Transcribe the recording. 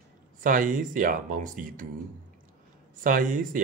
စာရေးဆရာမောင်စည်သူ၊ စာရေးဆ